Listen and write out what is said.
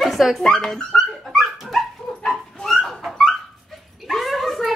She's so excited.